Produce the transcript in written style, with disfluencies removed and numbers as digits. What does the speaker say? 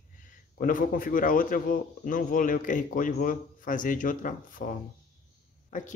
Quando eu for configurar outra, eu não vou ler o QR Code, vou fazer de outra forma. Aqui.